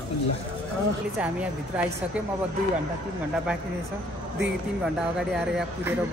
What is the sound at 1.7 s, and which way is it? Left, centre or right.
Speech, centre.